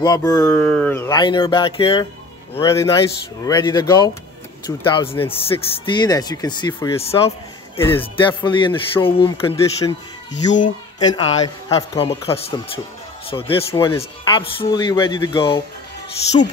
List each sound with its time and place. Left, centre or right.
0.0 s speech: centre
7.7 s speech: centre